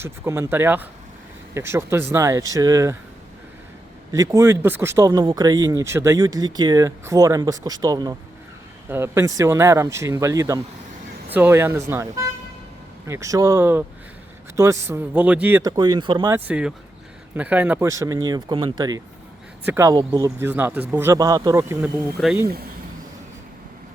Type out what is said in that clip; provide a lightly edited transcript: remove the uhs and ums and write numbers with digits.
В коментарях, якщо хтось знає, чи лікують безкоштовно в Україні, чи дають ліки хворим безкоштовно, пенсіонерам чи інвалідам. Цього я не знаю. Якщо хтось володіє такою інформацією, нехай напише мені в коментарі. Цікаво було б дізнатись, бо вже багато років не був в Україні.